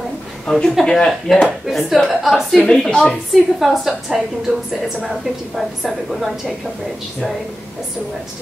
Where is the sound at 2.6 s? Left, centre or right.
Centre.